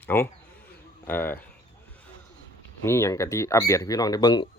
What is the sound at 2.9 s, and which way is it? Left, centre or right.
Speech, centre.